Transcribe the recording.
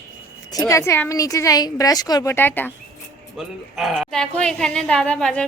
ঠিক আছে, আমি নিচে যাই, ব্রাশ করবো, টাটা। দেখো এখানে দাদা বাজার।